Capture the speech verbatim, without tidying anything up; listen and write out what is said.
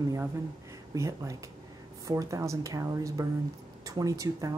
In the oven, we hit like four thousand calories burned, twenty-two thousand.